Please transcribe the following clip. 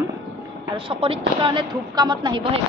আৰু চকৰিটোৰ কাৰণে ধূপ কামত নাহিব।